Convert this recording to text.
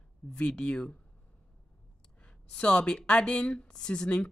video. So I'll be adding seasoning